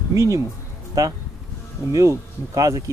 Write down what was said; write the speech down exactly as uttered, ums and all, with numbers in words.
Mínimo, tá? O meu, no caso aqui,